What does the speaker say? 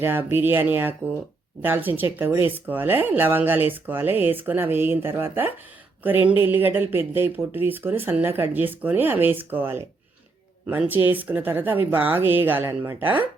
బిర్యానీ ఆకు, దాల్చిన చెక్క కూడా వేసుకోవాలి, లవంగాలు వేసుకోవాలి. వేసుకొని అవి వేగిన తర్వాత ఒక 2 ఎల్లిగడ్డలు పెద్దవి పొట్టు తీసుకొని సన్నగా కట్ చేసుకొని అవి వేసుకోవాలి. మంచిగా వేసుకున్న తర్వాత అవి బాగా వేగాలన్నమాట.